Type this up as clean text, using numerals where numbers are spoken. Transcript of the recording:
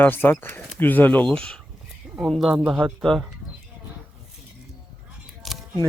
Koyarsak güzel olur. Ondan da hatta.